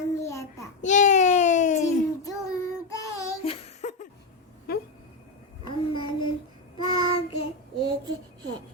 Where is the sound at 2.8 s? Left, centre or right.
Centre; by 4.0 s left.